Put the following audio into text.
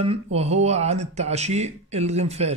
وهو عن التعشيق الغنفاري.